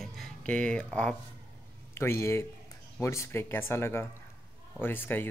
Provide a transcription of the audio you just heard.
कि आपको ये बॉडी स्प्रे कैसा लगा और इसका।